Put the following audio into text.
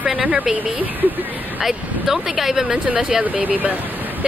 Friend and her baby. I don't think I even mentioned that she has a baby, but.